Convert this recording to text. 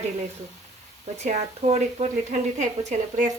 લઈશું. પછી આ થોડીક પોટલી ઠંડી થાય પછી એને પ્રેસ.